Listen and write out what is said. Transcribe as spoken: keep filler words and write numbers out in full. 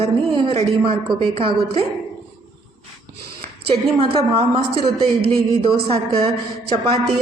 Ready ಮಾಡ್ಕೋಬೇಕಾಗುತ್ತೆ. ಚಟ್ನಿ ಮಾತ್ರ ಭಾಳ ಮಸ್ತ್ ಇರುತ್ತೆ ಇಡ್ಲಿಗೆ, ದೋಸಾಕ್ಕೆ, ಚಪಾತಿ.